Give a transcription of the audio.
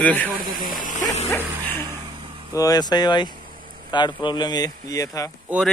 तो ऐसा ही भाई थर्ड प्रॉब्लम ये था। और।